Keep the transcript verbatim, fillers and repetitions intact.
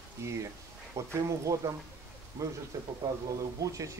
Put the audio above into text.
І по цим угодам ми вже це показували в Бучачі.